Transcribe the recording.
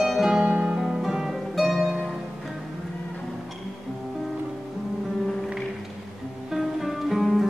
(no speech)